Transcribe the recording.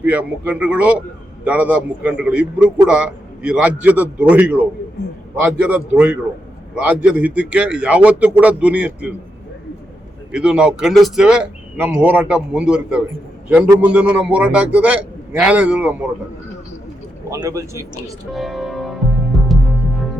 ಮುಖಂಡರುಗಳು, ದಳದ ಮುಖಂಡರುಗಳು ಇಬ್ರು ಕೂಡ ಈ ರಾಜ್ಯದ ದ್ರೋಹಿಗಳು, ರಾಜ್ಯದ ದ್ರೋಹಿಗಳು. ರಾಜ್ಯದ ಹಿತಕ್ಕೆ ಯಾವತ್ತೂ ಕೂಡ ಧ್ವನಿ ಎತ್ತಲಿಲ್ಲ. ಇದು ನಾವು ಖಂಡಿಸ್ತೇವೆ. ನಮ್ಮ ಹೋರಾಟ ಮುಂದುವರಿತೇವೆ. ಜನರ ಮುಂದೆನೂ ನಮ್ಮ ಹೋರಾಟ ಆಗ್ತದೆ, ನ್ಯಾಯಾಲಯದಲ್ಲೂ ನಮ್ಮ ಹೋರಾಟ ಆಗ್ತದೆ. Honorable Chief Minister.